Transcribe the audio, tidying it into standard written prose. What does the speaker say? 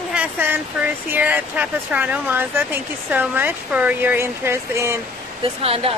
Hassan Forouz here at Capistrano Mazda. Thank you so much for your interest in this Honda